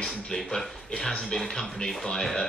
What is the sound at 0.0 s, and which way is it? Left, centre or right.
Speech, centre.